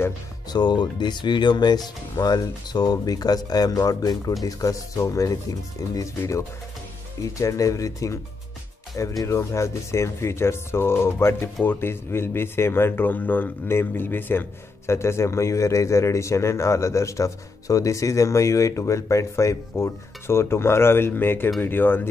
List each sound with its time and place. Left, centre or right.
0.5 s speech: left
2.1 s speech: left
7.3 s speech: left
14.9 s speech: left